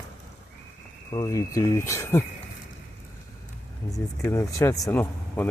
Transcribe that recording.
Провітрюють. Дітки не вчаться, ну, вони.